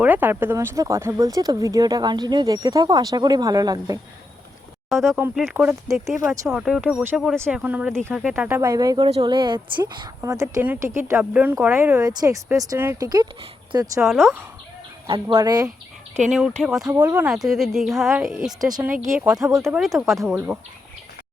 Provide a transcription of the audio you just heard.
করে তারপরে তোমার সাথে কথা বলছি। তো ভিডিওটা কন্টিনিউ দেখতে থাকো, আশা করি ভালো লাগবে। খাওয়া দাওয়া কমপ্লিট করে দেখতেই পাচ্ছ অটোয় উঠে বসে পড়েছে। এখন আমরা দীঘাকে tata bye bye করে চলে যাচ্ছি। আমাদের ট্রেনের ticket up down করাই রয়েছে, এক্সপ্রেস ট্রেনের টিকিট। তো চলো একবারে ট্রেনে উঠে কথা বলবো, না তো যদি দীঘা স্টেশনে গিয়ে কথা বলতে পারি তো কথা বলবো।